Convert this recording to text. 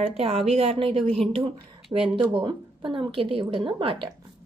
താഴത്തെ ആവി കാരണം ഇത് വീണ്ടും വെന്തു പോകും. അപ്പം നമുക്കിത് ഇവിടുന്ന് മാറ്റാം.